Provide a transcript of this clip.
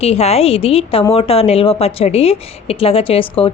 Hi, ఇది tomato నిల్వ పచ్చడి ఇట్లాగా చేసుకోవచ్చు.